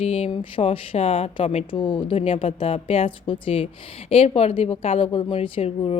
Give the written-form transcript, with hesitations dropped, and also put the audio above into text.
ডিম, শসা, টমেটো, ধনিয়া পাতা, পেঁয়াজ কুচি। এরপর দিব কালো গোলমরিচের গুঁড়ো।